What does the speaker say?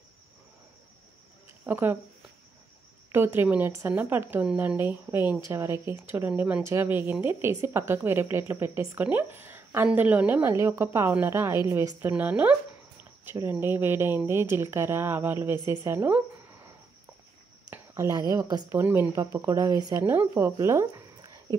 ఒక 2-3 మినిట్స్ అన్న పడుతుందండి వేయించే వరకు. చూడండి మంచిగా వేగింది. తీసి పక్కకు వేరే ప్లేట్లో పెట్టేసుకొని అందులోనే మళ్ళీ ఒక పావున్నర ఆయిల్ వేస్తున్నాను. చూడండి వేడైంది. జీలకర్ర ఆవాలు వేసేసాను. అలాగే ఒక స్పూన్ మినపప్పు కూడా వేసాను పోపులో.